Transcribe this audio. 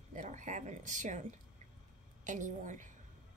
that I haven't shown anyone.